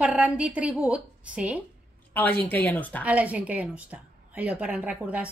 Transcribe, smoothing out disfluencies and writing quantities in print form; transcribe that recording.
Per rendir tribut, sí, A la gent que ja no està. A la gent que ja no està. Allò per en recordar.